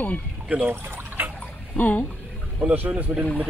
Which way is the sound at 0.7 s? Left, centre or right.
Right.